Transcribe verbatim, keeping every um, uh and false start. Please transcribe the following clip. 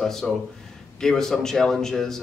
So gave us some challenges.